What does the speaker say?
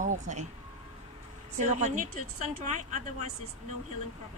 Okay. So you need to sun dry, otherwise it's no healing properly.